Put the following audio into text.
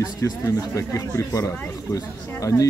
Естественных таких препаратах. То есть они